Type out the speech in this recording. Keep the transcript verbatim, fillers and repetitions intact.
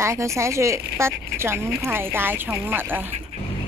但係佢寫住不准攜帶寵物啊。